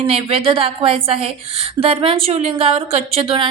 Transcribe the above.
नैवेद्य दाखवायचा आहे. दरम्यान शिवलिंगावर कच्चे दोन.